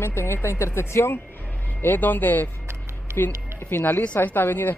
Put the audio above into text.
En esta intersección es donde finaliza esta avenida.